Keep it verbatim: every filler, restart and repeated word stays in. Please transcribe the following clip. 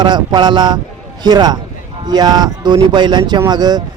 पळाला हिरा. या दोन्ही बैलांच्या मागं.